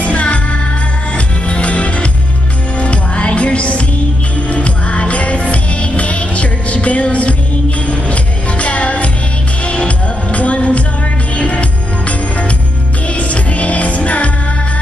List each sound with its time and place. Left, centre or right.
0.0 s music: left
13.1 s music: left